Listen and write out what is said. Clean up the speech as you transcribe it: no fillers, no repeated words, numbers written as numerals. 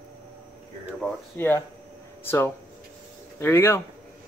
Your airbox? Yeah. So, there you go.